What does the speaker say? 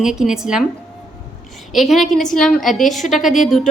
কিনেছিলাম। এখানে কিনেছিলাম 150 টাকা দিয়ে দুটো।